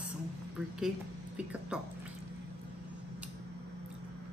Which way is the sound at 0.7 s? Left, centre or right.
Centre.